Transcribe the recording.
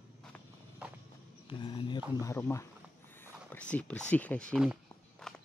Nah, ini rumah-rumah bersih-bersih guys ini.